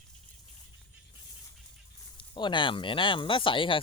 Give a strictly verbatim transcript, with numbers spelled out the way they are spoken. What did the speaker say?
โอ้น้ำแหมน้ำมาใสครับ